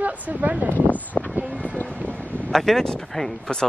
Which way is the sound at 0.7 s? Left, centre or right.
Left.